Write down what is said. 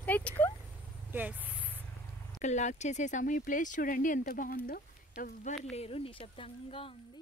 Let's go. Yes. ఇక్కడ lock చేసేసాము. ఈ ప్లేస్ చూడండి ఎంత బాగుందో, ఎవ్వరు లేరు, నిశ్శబ్దంగా ఉంది.